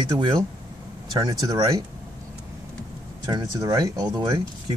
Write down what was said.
The wheel, turn it to the right, turn it to the right all the way. Keep